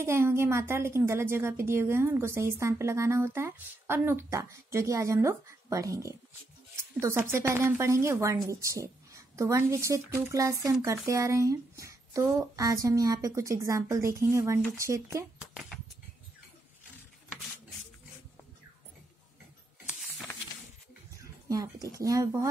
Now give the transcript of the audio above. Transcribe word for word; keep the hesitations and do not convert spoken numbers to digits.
गए होंगे मात्रा, लेकिन गलत जगह पे दिए हुए हैं, उनको सही स्थान पर लगाना होता है। और नुक्ता, जो कि आज हम लोग पढ़ेंगे। तो सबसे पहले हम पढ़ेंगे वर्ण विच्छेद। तो वर्ण विच्छेद टू क्लास से हम करते आ रहे हैं। तो आज हम यहाँ पे कुछ एग्जाम्पल देखेंगे वर्ण विच्छेद के। यहाँ पे देखिए, यहाँ पे बहुत।